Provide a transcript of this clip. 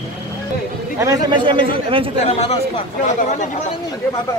MNC, MNC, MNC, MNC sama abang semua. Sama abang, gimana nih? Dia sama abang.